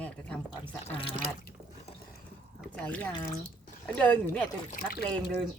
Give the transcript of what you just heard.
จะทำความสะอาด เข้าใจยังเดินอยู่เนี่ยจะนักเลงเดิน